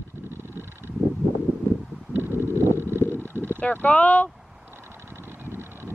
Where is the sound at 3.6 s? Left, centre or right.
Left.